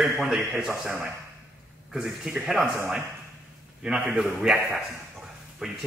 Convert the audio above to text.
Very important that your head is off center line. Because if you take your head on center line, you're not going to be able to react fast enough. Okay. But you take